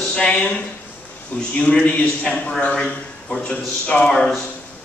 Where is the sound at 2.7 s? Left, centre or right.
Centre.